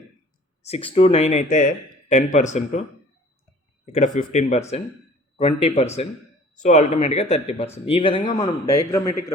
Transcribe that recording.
6 to 9 అయితే 10%, ఇక్కడ 15%, 20%, so అల్టిమేట్గా 30%. ఈ విధంగా మనం డయాగ్రమెటిక్.